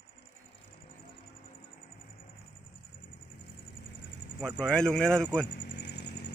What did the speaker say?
หวัดปล่อยให้ลงแล้วนะทุกคน